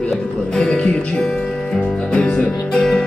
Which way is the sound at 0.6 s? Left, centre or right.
Centre.